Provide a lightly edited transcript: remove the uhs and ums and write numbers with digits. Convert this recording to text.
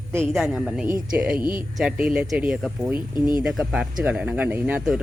ഇതാ ഞാൻ പറഞ്ഞത്, ഈ ചട്ടിയിലെ ചെടിയൊക്കെ പോയി. ഇനി ഇതൊക്കെ പറിച്ച് കളയണം. കണ്ടോ, ഇതിനകത്ത് ഒരു